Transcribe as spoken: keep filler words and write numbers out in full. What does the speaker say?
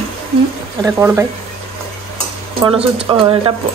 ଏଟା କ'ଣ ପାଇଁ? ପଣସ? ଏଟା।